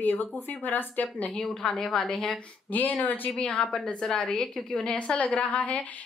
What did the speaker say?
बेवकूफ़ी भरा स्टेप नहीं उठाने वाले हैं। ये एनर्जी भी यहाँ पर नजर आ रही है, क्योंकि उन्हें ऐसा लग रहा है।